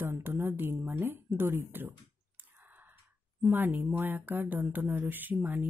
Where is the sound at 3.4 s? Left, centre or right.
Right.